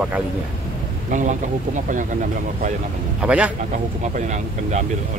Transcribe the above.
Kalinya. Bang, langkah hukum apa yang akan diambil sama klien abang? Apanya? Langkah hukum apa yang akan diambil oleh